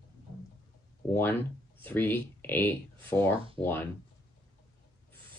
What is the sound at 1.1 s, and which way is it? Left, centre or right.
Speech, centre.